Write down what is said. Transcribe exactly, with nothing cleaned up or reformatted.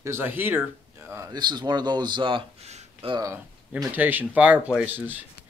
There's a heater. Uh, this is one of those uh, uh, imitation fireplaces.